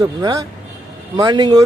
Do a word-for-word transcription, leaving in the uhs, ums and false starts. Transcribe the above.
చొప్పున మార్నింగ్.